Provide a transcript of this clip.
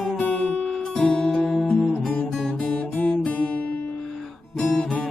(no speech)